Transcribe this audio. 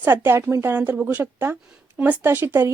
7 ते 8 मिनिटानंतर बघू शकता, मस्त अशी तरी.